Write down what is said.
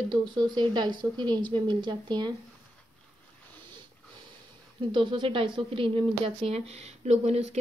200 से 250 की रेंज में मिल जाते हैं, 200 से 250 की रेंज में मिल जाते हैं। लोगों ने उसके।